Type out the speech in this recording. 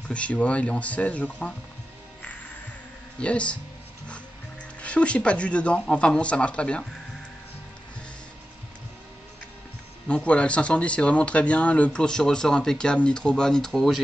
Le Shiwa, il est en 16, je crois. Yes. J'ai pas de jus dedans. Enfin bon, ça marche très bien. Donc voilà, le 510 c'est vraiment très bien. Le plot sur ressort impeccable, ni trop bas, ni trop haut.